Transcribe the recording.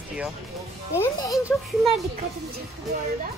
Diyor. Benim de en çok şunlar dikkatimi çekti bu arada.